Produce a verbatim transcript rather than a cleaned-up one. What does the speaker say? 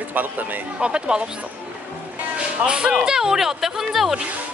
패티 맛없다며. 어, 패티 맛없어. 훈제오리 어때? 훈제오리?